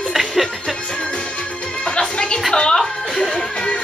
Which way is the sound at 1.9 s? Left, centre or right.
Left.